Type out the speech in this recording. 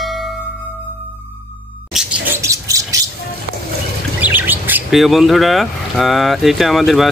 প্রিয় বন্ধুরা, এটা আমাদের।